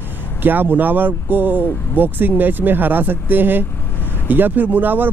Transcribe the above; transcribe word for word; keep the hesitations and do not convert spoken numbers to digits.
क्या मुनावर को boxing match में हरा सकते हैं या फिर मुनावर?